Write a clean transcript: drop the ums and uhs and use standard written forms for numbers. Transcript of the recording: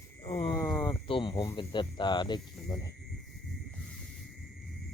ต้มผมเป็นตาได้กินบ่เนี่ย